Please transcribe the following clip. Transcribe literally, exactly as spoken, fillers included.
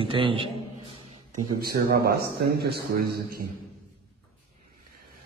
Entende? Tem que observar bastante as coisas aqui.